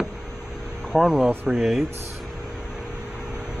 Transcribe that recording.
Cornwell 3/8.